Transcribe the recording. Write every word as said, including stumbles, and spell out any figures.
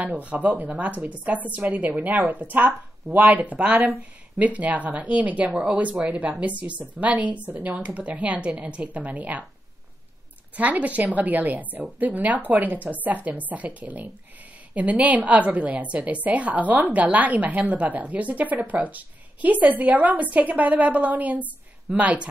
Urchavot milamata. We discussed this already. They were narrow at the top, wide at the bottom. Mipnei haramaim. Again, we're always worried about misuse of money so that no one can put their hand in and take the money out. Tani b'shem Rabbi Eliezer. We're now quoting a Tosefta Masechet Kelim. In the name of Rabbi Eliezer, they say, Ha'aron gala imahem leBavel. Here's a different approach. He says the Aron was taken by the Babylonians. My time.